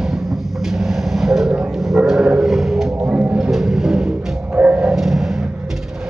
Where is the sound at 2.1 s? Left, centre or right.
Centre.